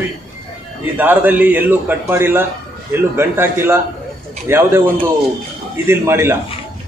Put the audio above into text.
ಈ ದಾರದಲ್ಲಿ ಎಲ್ಲೂ ಕಟ್ ಮಾಡಿಲ್ಲ, ಎಲ್ಲೂ ಗಂಟು ಹಾಕಿಲ್ಲ, ಯಾವುದೇ ಒಂದು ಇದಿಲ್ ಮಾಡಿಲ್ಲ.